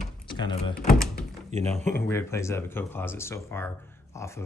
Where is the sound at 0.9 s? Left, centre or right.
Centre.